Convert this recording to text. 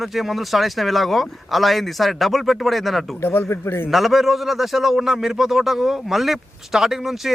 నుంచి మందులు స్టార్ట్ చేసినాం ఎలాగో అలా అయింది. సరే, డబుల్ పెట్టుబడి అయింది అన్నట్టు. డబల్ పెట్టుబడి అయింది. 40 రోజుల దశలో ఉన్న మిరప తోటకు మళ్ళీ స్టార్టింగ్ నుంచి.